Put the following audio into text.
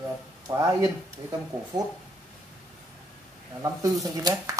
Khóa yên cái tâm cổ phốt là 54 cm.